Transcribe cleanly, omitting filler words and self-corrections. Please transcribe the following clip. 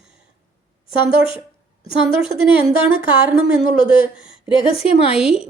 സന്തോഷത്തിന് എന്താണ് കാരണം എന്നുള്ളത് രഹസ്യമായി.